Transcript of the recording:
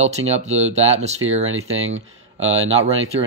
Melting up the atmosphere or anything, and not running through.